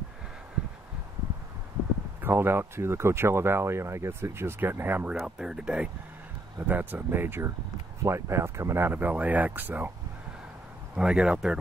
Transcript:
Called out to the Coachella Valley, and I guess it's just getting hammered out there today. But that's a major flight path coming out of LAX, so when I get out there